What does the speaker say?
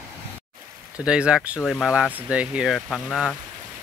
Today's actually my last day here at Phang Nga.